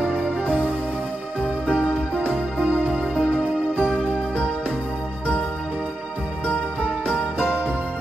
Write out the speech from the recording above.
(no speech)